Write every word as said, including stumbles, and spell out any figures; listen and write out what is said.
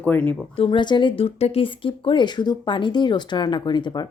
করে নিব। তোমরা চাইলে দুধটাকে স্কিপ করে শুধু পানি দিয়ে রোস্টটা রান্না করে নিতে পারো।